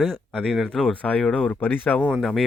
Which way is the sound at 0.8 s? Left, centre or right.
Left.